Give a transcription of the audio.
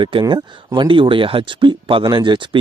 இருக்குங்க. வண்டியுடைய HP 15 HP.